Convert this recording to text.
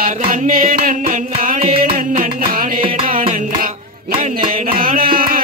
தன்னே நன்னே நானே நன்னே நானே நன்னா நன்னே நானா.